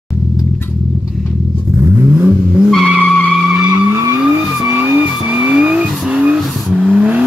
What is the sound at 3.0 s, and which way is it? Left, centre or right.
Vehicle, centre.